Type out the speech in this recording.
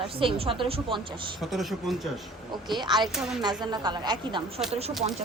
Same 1750। 1750। ওকে, আরেকটা হবে magenta colour, একই দাম 1750।